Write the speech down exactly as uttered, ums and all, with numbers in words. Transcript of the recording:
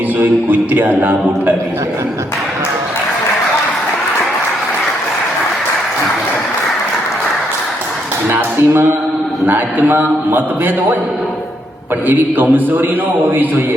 જોઈએ, કૂતર્યા લાભ ઉઠાવી જાય. જ્ઞાતિમાં, નાતમાં મતભેદ હોય, પણ એવી કમજોરી ન હોવી જોઈએ.